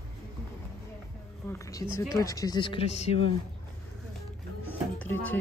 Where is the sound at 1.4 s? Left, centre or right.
Centre.